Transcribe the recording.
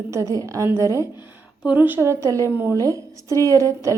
ಅಂದರೆ ಪುರುಷರ ತಲೆ ಮೂಳೆ ಸ್ತ್ರೀಯರ ತಲೆ.